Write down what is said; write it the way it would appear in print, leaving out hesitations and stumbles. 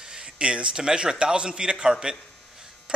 Is to measure 1,000 feet of carpet.